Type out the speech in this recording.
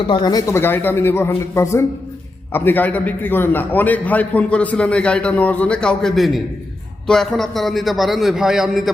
টাকা নেই, তবে গাড়িটা আমি নেবো 100%। আপনি গাড়িটা বিক্রি করেন না। অনেক ভাই ফোন করেছিলেন এই গাড়িটা নেওয়ার জন্য, কাউকে দেয়নি। তো এখন আপনারা নিতে পারেন, ওই ভাই আর নিতে।